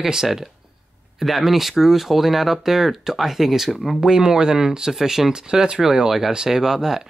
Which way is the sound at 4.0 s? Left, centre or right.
Right.